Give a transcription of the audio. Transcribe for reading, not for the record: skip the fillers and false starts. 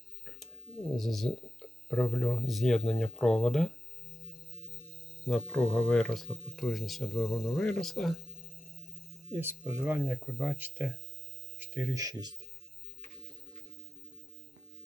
Роблю з'єднання провода. Напруга виросла, потужність двигуну виросла. І споживання, як ви бачите, 4,6.